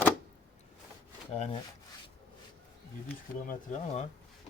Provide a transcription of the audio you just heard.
Yani 700 kilometre ama.